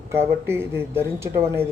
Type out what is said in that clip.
కాబట్టి ఇది ధరించటం అనేది.